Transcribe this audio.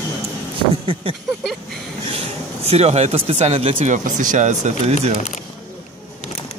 Серега, это специально для тебя посвящается это видео.